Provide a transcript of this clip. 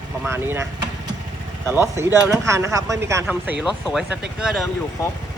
ประมาณนี้นะ แต่รถสีเดิมทั้งคันนะครับ ไม่มีการทำสีรถสวยสติกเกอร์เดิมอยู่ครบ